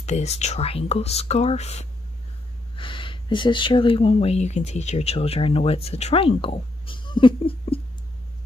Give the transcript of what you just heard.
This triangle scarf. This is surely one way you can teach your children what's a triangle.